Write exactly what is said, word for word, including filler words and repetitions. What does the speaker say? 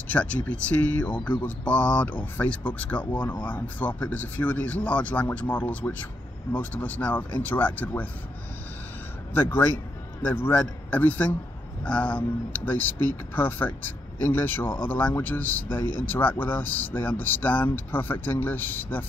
ChatGPT or Google's Bard or Facebook's got one or Anthropic. There's a few of these large language models which most of us now have interacted with. They're great. They've read everything. Um, they speak perfect English or other languages. They interact with us. They understand perfect English. They're